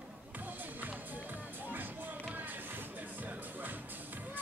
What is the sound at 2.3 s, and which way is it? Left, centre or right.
Music, right.